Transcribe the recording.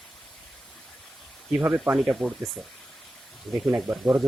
কিভাবে পানিটা পড়তেছে দেখুন একবার। গর্জন।